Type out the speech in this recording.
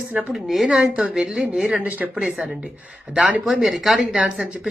చేసినప్పుడు నేను ఆయనతో వెళ్ళి నేను 2 స్టెప్పులు వేసానండి. దానిపోయి మీరు రికార్డింగ్ డాన్స్ అని చెప్పి.